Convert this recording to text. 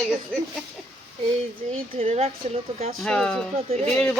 এই যে এই ধরে রাখছিল তো গাছ। হ্যাঁ। ধরে।